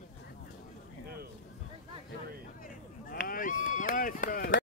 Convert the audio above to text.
2, 3. Nice, nice, guys.